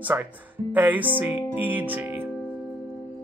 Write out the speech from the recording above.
Sorry, A, C, E, G.